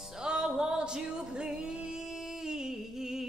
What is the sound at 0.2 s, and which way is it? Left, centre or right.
Music, centre.